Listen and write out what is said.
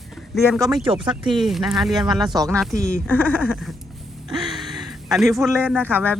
เรียนก็ไม่จบสักทีนะคะ เรียนวันละ2 นาที อันนี้พูดเล่นนะคะแม่